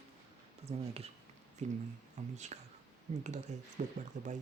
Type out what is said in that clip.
To są jakieś filmy o miśkach. Trochę zbyt bardzo.